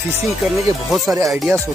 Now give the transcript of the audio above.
Fishing करने के बहुत सारे आइडियाज।